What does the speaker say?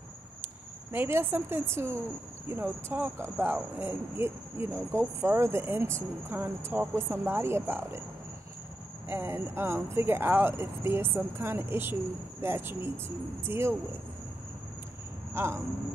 Maybe that's something to, talk about and get, go further into, kind of talk with somebody about it and figure out if there's some kind of issue that you need to deal with.